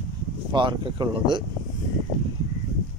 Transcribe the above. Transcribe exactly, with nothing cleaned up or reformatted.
പാർക്കൊക്കെ ഉള്ളത്.